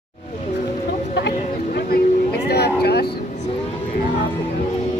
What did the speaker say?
We still have Josh.